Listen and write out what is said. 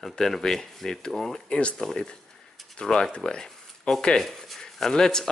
And then we need to only install it the right way. Okay, and let's